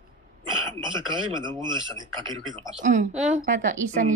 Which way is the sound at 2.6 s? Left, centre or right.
Right.